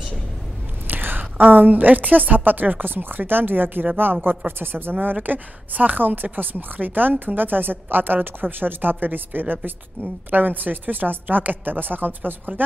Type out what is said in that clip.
ერთია საპატრიარქოს მხრიდან რეაგირება ამგვარ პროცესებზე, მეორე კი სახელმწიფოს მხრიდან, თუნდაც აი ესეთ პატარა ჯგუფებს შორის დაპირისპირების პრევენციისთვის რა კეთდება სახელმწიფოს მხრიდან.